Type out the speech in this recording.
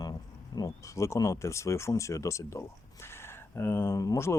ну, виконувати свою функцію досить довго. Можливо,